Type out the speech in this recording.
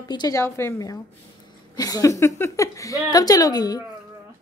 पीछे जाओ, फ्रेम में आओ। कब चलोगी?